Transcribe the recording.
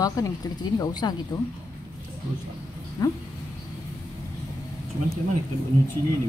Kan yang kecil-kecil ini nggak usah gitu. Nggak usah. Hah? Cuman kayak mana kita buat nyucinya ini?